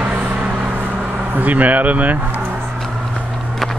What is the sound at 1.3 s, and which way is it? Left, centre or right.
Speech, right.